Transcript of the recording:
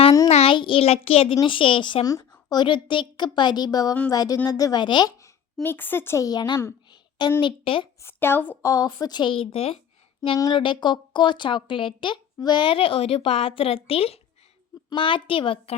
നന്നായി ഇളക്കിയതിനു ശേഷം ഒരു തിക്ക് പരിഭവം വരുന്നത് വരെ മിക്സ് ചെയ്യണം. എന്നിട്ട് സ്റ്റൗ ഓഫ് ചെയ്ത് ഞങ്ങളുടെ കൊക്കോ ചോക്ലേറ്റ് വേറെ ഒരു പാത്രത്തിൽ മാറ്റി വെക്കണം.